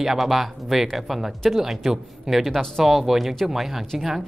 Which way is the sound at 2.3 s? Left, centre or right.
Centre.